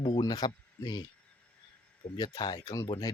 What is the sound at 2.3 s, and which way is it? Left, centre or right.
Speech, left.